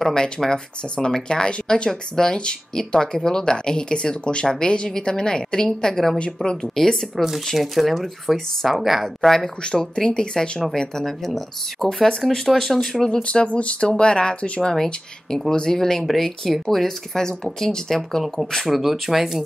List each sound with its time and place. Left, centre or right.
0.0 s a woman's voice: centre
6.1 s a woman's voice: left
7.2 s speech: centre
9.8 s speech: centre
13.0 s a woman's voice: left
14.6 s speech: centre
16.1 s speech: centre
18.7 s speech: centre